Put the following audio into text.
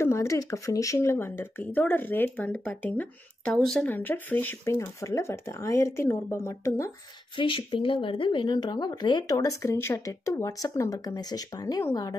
மாதிரி இருக்க ஃபினிஷிங்கில் வந்திருக்கு. இதோட ரேட் வந்து பார்த்தீங்கன்னா 1100 ஃப்ரீ ஷிப்பிங் ஆஃபரில் வருது. 1100 ரூபாய் மட்டும்தான் ஃப்ரீ ஷிப்பிங்கில் வருது. வேணுன்றவங்க ரேட்டோட ஸ்க்ரீன்ஷாட் எடுத்து வாட்ஸ்அப் நம்பருக்கு மெசேஜ் பண்ணி உங்கள் ஆர்டர்.